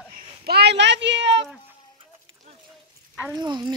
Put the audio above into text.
Bye, love you. I don't know.